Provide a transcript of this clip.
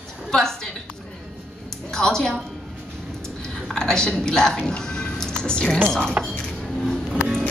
Busted. Called you out. I shouldn't be laughing. It's a serious song.